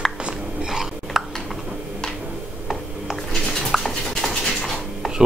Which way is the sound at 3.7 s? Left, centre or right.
Centre.